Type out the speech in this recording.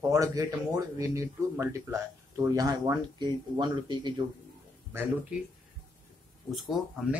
For get more we need to multiply. तो यहाँ 1 रुपये की जो वैल्यू थी उसको हमने।